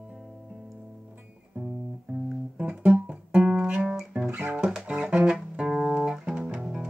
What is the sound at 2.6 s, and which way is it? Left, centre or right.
Guitar, right.